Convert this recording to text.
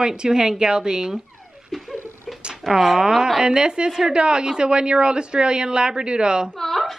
Two-hand gelding. Aw, and this is her dog. He's a 1-year-old Australian Labradoodle. Mom?